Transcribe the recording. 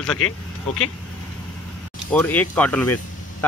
सके। ओके, और एक कॉटन वेस्ट।